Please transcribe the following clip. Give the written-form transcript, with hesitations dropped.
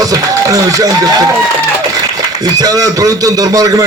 అనే విషయాన్ని చెప్తున్నాం. ఇది చాలా ప్రభుత్వం దుర్మార్గమైన.